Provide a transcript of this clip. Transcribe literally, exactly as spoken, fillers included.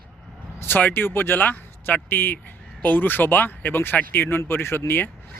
ছয়টি উপজেলা, চারটি পৌরসভা এবং ষাটটি ইউনিয়ন পরিষদ নিয়ে।